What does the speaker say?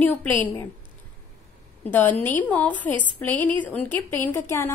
New plane में। The name of his plane is, उनके plane का क्या नाम?